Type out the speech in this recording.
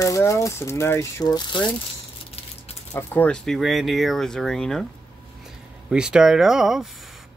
Parallel, some nice short prints. Of course, the Randy Arozarena. We started off.